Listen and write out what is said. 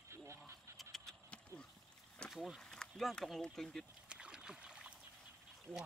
វ៉ាចូលយ៉ាចង់លោតចេញទៀត។ វ៉ា។